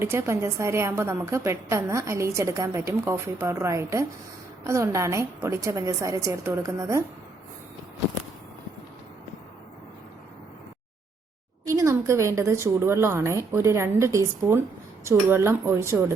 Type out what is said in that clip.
പൊടിച്ച പഞ്ചസാരയാകുമ്പോൾ നമുക്ക് പെട്ടെന്ന് അലിയിച്ചെടുക്കാൻ പറ്റും കോഫി പൗഡറായിട്ട്. അതുകൊണ്ടാണ് പൊടിച്ച പഞ്ചസാര ചേർത്ത് കൊടുക്കുന്നത്. ഇനി നമുക്ക് വേണ്ടത് ചൂടുവെള്ളമാണ്. ഒരു 2 ടീസ്പൂൺ ചൂടുവെള്ളം ഒഴിച്ചു കൊടുത്ത്.